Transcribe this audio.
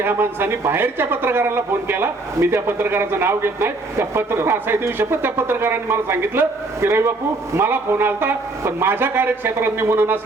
ह्या माणसाने बाहेरच्या पत्रकाराला फोन केला. मी त्या पत्रकाराचं नाव घेत नाही. त्या पत्र रासाई शपथ, त्या पत्रकारांनी मला सांगितलं की रवी बापू, मला फोन आलता, पण माझ्या कार्यक्षेत्रात मी म्हणून.